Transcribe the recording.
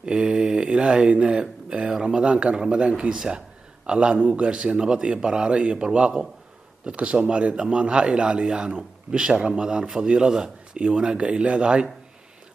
Ilaahayna Ramadaankan ramadaankiisa Allah nagu gaarsiiya nabad iyo baraare iyo barwaaqo. Dadka Soomaaliyeed dhammaan ha ilaaliyaano bisha Ramadaan fadiilada iyo wanaagga ay leedahay.